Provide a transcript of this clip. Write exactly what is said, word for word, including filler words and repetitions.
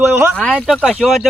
હોય હો. હા, એ તો કશો વાંધો.